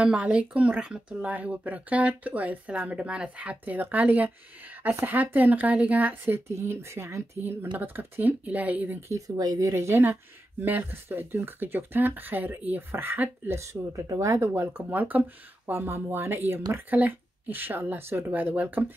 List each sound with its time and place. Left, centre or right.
0.0 s speech: right
6.4 s speech: right
7.8 s speech: right
9.4 s speech: right
9.8 s speech: right
13.9 s speech: right
14.4 s speech: right
15.6 s speech: right